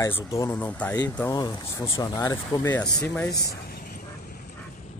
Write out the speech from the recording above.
Mas o dono não tá aí, então os funcionários ficou meio assim, mas.